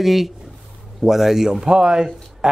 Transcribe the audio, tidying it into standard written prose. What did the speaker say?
180 on pi.